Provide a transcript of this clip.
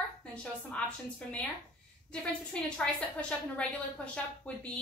Then show some options from there. The difference between a tricep push-up and a regular push-up would be